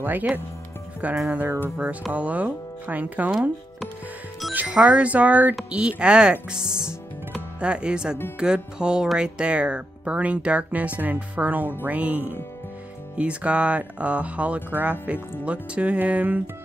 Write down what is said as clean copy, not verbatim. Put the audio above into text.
Like it. We've got another reverse holo, Pinecone. Charizard EX. That is a good pull right there. Burning Darkness and Infernal Rain. He's got a holographic look to him.